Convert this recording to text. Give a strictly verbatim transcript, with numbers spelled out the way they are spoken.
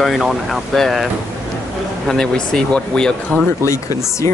Going on out there, and then we see what we are currently consuming.